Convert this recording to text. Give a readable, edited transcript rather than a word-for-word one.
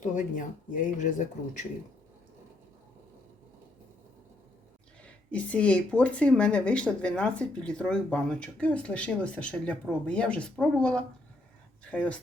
Дня я її вже закручую. Із цієї порції в мене вийшло 12 півлітрових баночок. І ось лишилося ще для проби. Я вже спробувала. Хай.